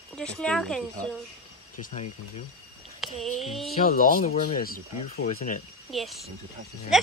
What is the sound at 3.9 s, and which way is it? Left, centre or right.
Speech, left.